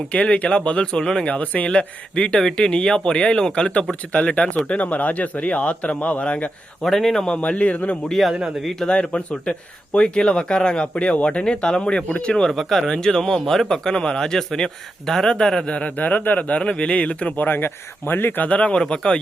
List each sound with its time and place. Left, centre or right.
0.1 s speech: left
1.2 s a man's voice: left
1.8 s a man's voice: left
4.8 s a man's voice: left
6.8 s a man's voice: centre
7.3 s a man's voice: left
8.2 s a man's voice: centre
8.9 s speech: left
12.5 s a man's voice: centre
16.0 s speech: left
16.5 s speech: left
17.3 s speech: left
18.4 s a man's voice: left
18.8 s speech: left